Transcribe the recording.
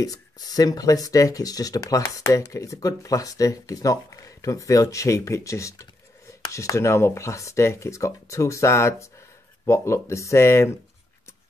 It's simplistic, it's just a plastic. It's a good plastic. It's not, it don't feel cheap, it's just a normal plastic. It's got two sides what look the same.